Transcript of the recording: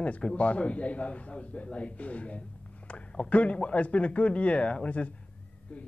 It's goodbye. Oh, sorry, Dave, I was a bit late. Do it again. Good. It's been a good year. When it says. Good.